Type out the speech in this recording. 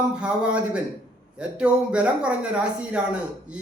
ഭാവാധിപൻ ഏറ്റവും ബലം കുറഞ്ഞ രാശിയിലാണ് ഈ